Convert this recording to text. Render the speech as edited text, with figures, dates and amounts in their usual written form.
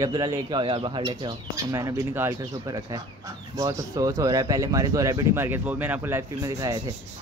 अब्दुल्ला लेके आओ यार, बाहर लेके आओ। और मैंने भी निकाल कर ऊपर रखा है। बहुत अफसोस हो रहा है। पहले हमारे दो रैबिट ही मर गए थे, वो भी मैंने आपको लाइव स्ट्रीम में दिखाए थे।